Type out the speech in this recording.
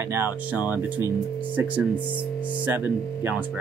Right now it's showing between 6 and 7 gallons per